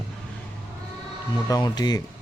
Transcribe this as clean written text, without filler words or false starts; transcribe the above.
মোটামুটি।